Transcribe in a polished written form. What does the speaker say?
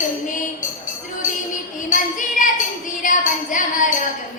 ശ്രുതിമിതി മഞ്ചിര ചിഞ്ചിര പഞ്ചമരാഗം.